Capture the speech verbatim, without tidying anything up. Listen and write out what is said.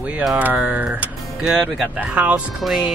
We are good. We got the house clean.